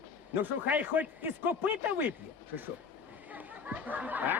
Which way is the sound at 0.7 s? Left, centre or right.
Right.